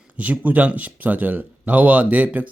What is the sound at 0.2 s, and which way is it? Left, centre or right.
Speech, right.